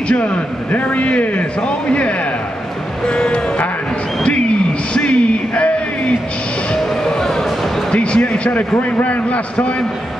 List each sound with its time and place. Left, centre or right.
0.1 s a man's voice: left
4.9 s a sound: left
7.9 s speech: left
8.5 s a man's voice: left